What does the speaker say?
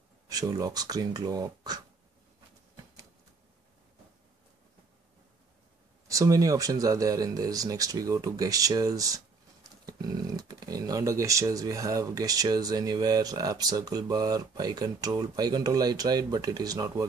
Show lock screen clock. So many options are there in this. Next we go to gestures. In under gestures we have gestures anywhere, app circle bar, pie control. Pie control I tried, but it is not working.